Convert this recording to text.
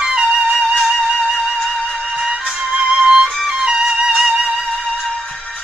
(no speech)